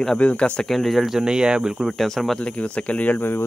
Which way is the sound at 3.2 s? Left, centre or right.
Left.